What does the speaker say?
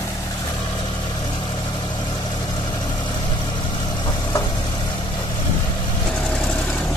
(no speech)